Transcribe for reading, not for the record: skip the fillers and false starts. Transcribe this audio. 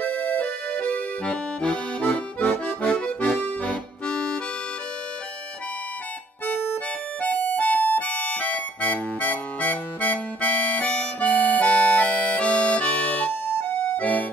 (no speech)